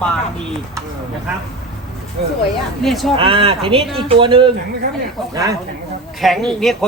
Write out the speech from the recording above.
บางดีนะครับ สวยอ่ะ เนี่ยชอบ ทีนี้อีกตัวหนึ่ง แข็งไหมครับเนี่ย นะแข็งเนี่ยคน